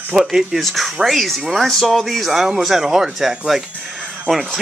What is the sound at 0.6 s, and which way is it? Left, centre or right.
Speech, centre.